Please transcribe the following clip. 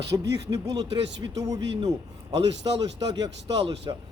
Щоб їх не було, треба світову війну. Але сталося так, як сталося.